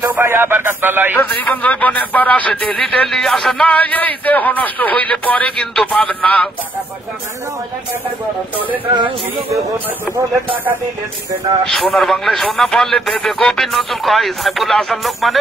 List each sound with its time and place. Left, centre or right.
0.0 s speech: right
1.1 s speech: left; by 3.7 s centre
3.7 s speech: centre
11.6 s speech: centre